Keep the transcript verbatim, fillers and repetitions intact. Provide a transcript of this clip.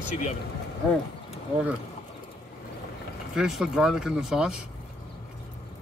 See the oven. Oh, okay. Taste the garlic in the sauce.